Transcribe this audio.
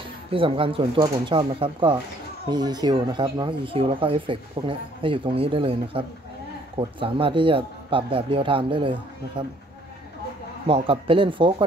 ที่สำคัญส่วนตัวผมชอบนะครับ ก็มี EQ นะครับเนาะ EQ แล้วก็เอฟเฟกพวกนี้ให้อยู่ตรงนี้ได้เลยนะครับ กดสามารถที่จะปรับแบบเรียลไทม์ได้เลยนะครับ เหมาะกับไปเล่นโฟล์กก็